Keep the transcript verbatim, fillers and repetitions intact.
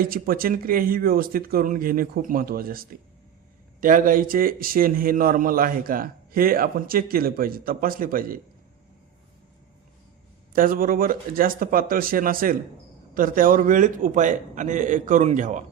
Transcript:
गाईची पचनक्रिया ही व्यवस्थित करून घेणे खूप महत्त्वाचे असते. त्या गाईचे शेण हे नॉर्मल आहे का हे आपण चेक केले पाहिजे, तपासले पाहिजे. त्याचबरोबर जास्त पातळ शेण असेल तर त्यावर वेळेत उपाय आणि करून घ्यावा.